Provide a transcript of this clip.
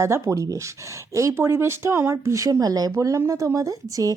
পরিবেশ। এই পরিবেশটাও আমার ভীষণ ভালো লাগে। বললাম না তোমাদের যে।